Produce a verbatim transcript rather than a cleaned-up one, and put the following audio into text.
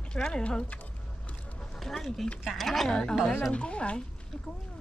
Cái này hư. Cái lá gì chị? Cải. Cải. Ờ, để lên cuốn lại. Cái cuốn.